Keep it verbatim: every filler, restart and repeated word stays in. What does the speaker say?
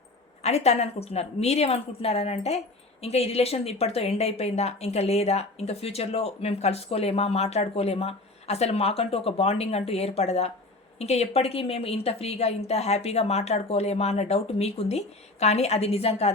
అని తను అనుకుంటున్నారు. మీరేమనుకుంటున్నారు అని అంటే, ఇంకా ఈ రిలేషన్ ఇప్పటితో ఎండ్ అయిపోయిందా, ఇంకా లేదా, ఇంకా ఫ్యూచర్లో మేము కలుసుకోలేమా, మాట్లాడుకోలేమా, అసలు మాకంటూ ఒక బాండింగ్ అంటూ ఏర్పడదా, ఇంకా ఎప్పటికీ మేము ఇంత ఫ్రీగా ఇంత హ్యాపీగా మాట్లాడుకోలేమా అన్న డౌట్ మీకుంది. కానీ అది నిజం కాదు.